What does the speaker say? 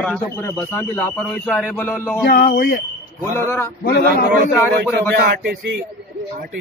तो पूरे बसा भी लापरवाही से आ रहे, बोलो लोगों। हाँ, वही है। बोलो जरा। बोलो, बोलो, लापरवाही से आ रहे पूरे बसा। आरटीसी।